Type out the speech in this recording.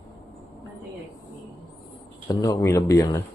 น่าจะใหญ่กว่านี้ ด้านนอกมีระเบียงนะ